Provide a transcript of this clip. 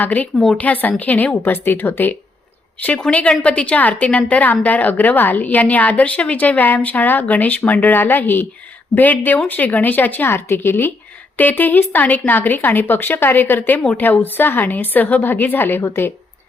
नागरिक मोठ्या संख्येने उपस्थित होते. श्री खुणी गणपतीच्या आरतीनंतर आमदार अग्रवाल यांनी आदर्श विजय व्यायामशाळा गणेश मंडळालाही भेट देऊन श्री गणेशाची आरती केली. तेथेही स्थानिक नागरिक आणि पक्ष कार्यकर्ते मोठ्या उत्साहाने सहभागी झाले होते.